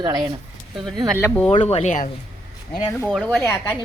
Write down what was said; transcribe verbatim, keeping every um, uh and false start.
കളയണം. അപ്പോൾ ഇത് നല്ല ബോൾ പോലെയാകും. അങ്ങനെ ഒന്ന് ബോൾ പോലെ ആക്കാൻ.